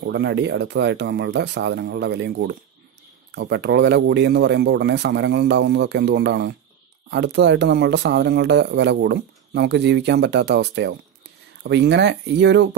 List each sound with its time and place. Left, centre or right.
0.0 s speech: right